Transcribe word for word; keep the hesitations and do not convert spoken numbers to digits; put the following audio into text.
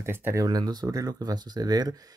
Te estaré hablando sobre lo que va a suceder.